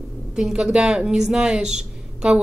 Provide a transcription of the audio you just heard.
Ты никогда не знаешь, кого.